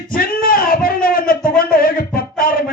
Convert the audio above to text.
ಚಿನ್ನ ಆಭರಣವನ್ನು ತಗೊಂಡು ಹೋಗಿ ಪತ್ತಾರ.